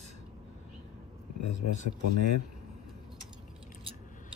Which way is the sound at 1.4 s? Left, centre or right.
Left.